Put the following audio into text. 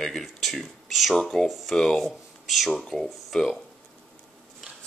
-2. Circle, fill, circle, fill.